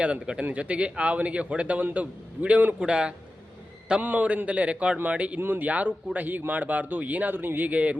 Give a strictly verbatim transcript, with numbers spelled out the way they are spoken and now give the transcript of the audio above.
ಆದಂಥ ಘಟನೆ ಜೊತೆಗೆ ಅವನಿಗೆ ಹೊಡೆದ ಒಂದು ವಿಡಿಯೋವನ್ನು ಕೂಡ ತಮ್ಮವರಿಂದಲೇ ರೆಕಾರ್ಡ್ ಮಾಡಿ, ಇನ್ಮುಂದೆ ಯಾರೂ ಕೂಡ ಹೀಗೆ ಮಾಡಬಾರ್ದು, ಏನಾದರೂ ನೀವು ಹೀಗೆ.